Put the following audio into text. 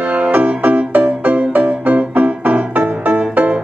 (no speech)